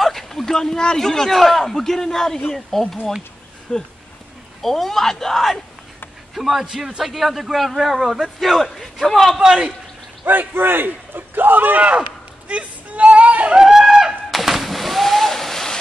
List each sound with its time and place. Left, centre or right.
0.0 s a man's voice: centre
4.6 s a man's voice: centre
6.3 s a man's voice: centre
9.4 s a man's voice: centre
10.2 s a sound: right
13.6 s a sound: centre